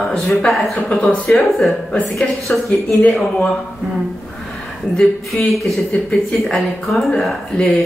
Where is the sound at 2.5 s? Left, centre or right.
Left.